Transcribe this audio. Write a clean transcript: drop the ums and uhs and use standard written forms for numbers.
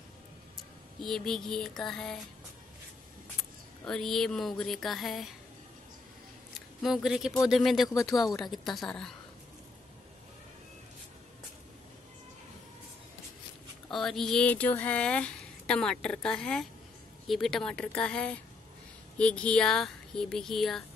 ये भी घिए का है और ये मोगरे का है। मोगरे के पौधे में देखो बथुआ हो रहा कितना सारा। और ये जो है टमाटर का है, ये भी टमाटर का है। ये घिया, ये भी घिया।